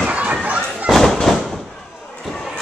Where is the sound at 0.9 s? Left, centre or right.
Centre.